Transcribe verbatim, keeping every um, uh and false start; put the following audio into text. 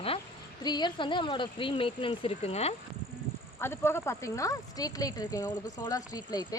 Three years வந்து நம்மளோட free maintenance இருக்குங்க. அது போக பார்த்தீங்கன்னா ஸ்ட்ரீட் லைட் இருக்குங்க உங்களுக்கு, solar street light.